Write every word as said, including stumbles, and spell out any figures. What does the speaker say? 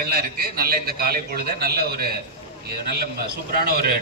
இருக்கு. நல்ல இந்த காலை பொழுத நல்ல ஒரு நல்ல ம- சூப்பரான ஒரு.